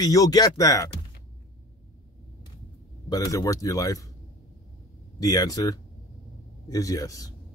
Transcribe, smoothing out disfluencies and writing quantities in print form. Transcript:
You'll get that. But is it worth your life? The answer is yes.